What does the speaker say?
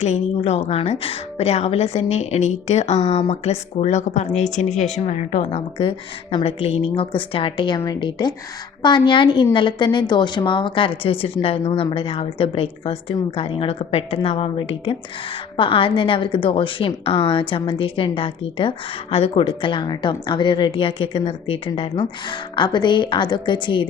Cleaning വ്ളോഗാണ്. അപ്പോൾ രാവിലെ തന്നെ എണീറ്റ് മക്കളെ സ്കൂളിലൊക്കെ പറഞ്ഞയച്ചതിന് ശേഷം വേണം കേട്ടോ നമുക്ക് നമ്മുടെ ക്ലീനിങ്ങൊക്കെ സ്റ്റാർട്ട് ചെയ്യാൻ വേണ്ടിയിട്ട്. അപ്പോൾ ഞാൻ ഇന്നലെ തന്നെ ദോശമാവൊക്കെ അരച്ച് വെച്ചിട്ടുണ്ടായിരുന്നു നമ്മുടെ രാവിലത്തെ ബ്രേക്ക്ഫാസ്റ്റും കാര്യങ്ങളൊക്കെ പെട്ടെന്നാവാൻ വേണ്ടിയിട്ട്. അപ്പോൾ ആദ്യം തന്നെ അവർക്ക് ദോശയും ചമ്മന്തിയൊക്കെ ഉണ്ടാക്കിയിട്ട് അത് കൊടുക്കലാണ് കേട്ടോ. അവർ റെഡിയാക്കിയൊക്കെ നിർത്തിയിട്ടുണ്ടായിരുന്നു. അപ്പോൾ ദേ അതൊക്കെ ചെയ്ത്.